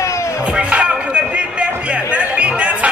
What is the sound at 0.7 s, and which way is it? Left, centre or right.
Music, right.